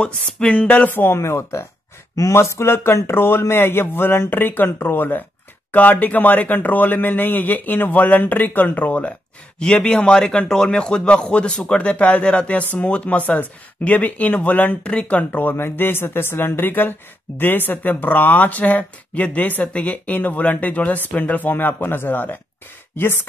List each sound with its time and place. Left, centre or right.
0.0 s music: centre
0.6 s speech: left
0.9 s speech: left
2.1 s speech: left
9.6 s music: centre
9.9 s speech: centre
15.5 s speech: left